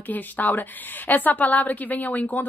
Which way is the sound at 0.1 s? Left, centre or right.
Left.